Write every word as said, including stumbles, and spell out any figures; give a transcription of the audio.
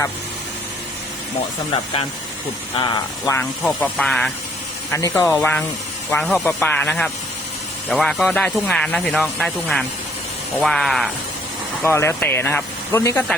ครับ เหมาะสำหรับการขุดอ่าวางท่อประปา อันนี้ก็วางวางท่อประปานะครับ แต่ว่าก็ได้ทุกงานนะพี่น้องได้ทุกงาน เพราะว่า ก็แล้วแต่นะครับรุ่นนี้ก็ตัด